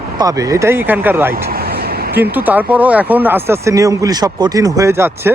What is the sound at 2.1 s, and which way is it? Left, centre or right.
Speech, centre.